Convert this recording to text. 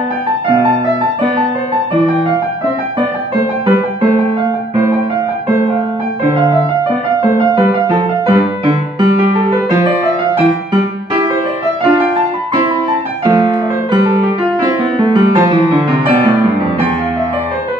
(no speech)